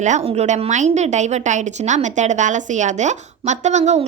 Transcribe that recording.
உங்களோட mind divert ஆகிடுச்சுன்னா method வேலை செய்யாது. மற்றவங்க.